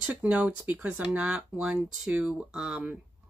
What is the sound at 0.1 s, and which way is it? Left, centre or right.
Speech, centre.